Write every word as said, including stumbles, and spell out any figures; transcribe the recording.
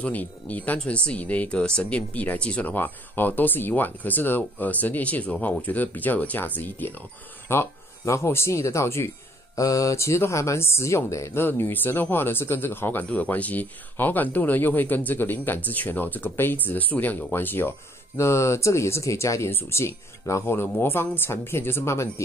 说你你单纯是以那个神殿币来计算的话，哦，都是一万。可是呢，呃，神殿线索的话，我觉得比较有价值一点哦。好，然后心仪的道具，呃，其实都还蛮实用的。那女神的话呢，是跟这个好感度有关系，好感度呢又会跟这个灵感之泉哦，这个杯子的数量有关系哦。那这个也是可以加一点属性。然后呢，魔方残片就是慢慢点。